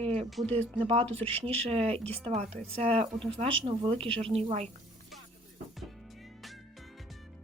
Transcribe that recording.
Буде набагато зручніше діставати. Це однозначно великий жирний лайк.